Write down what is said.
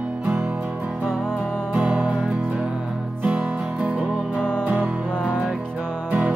Heart that's full up like a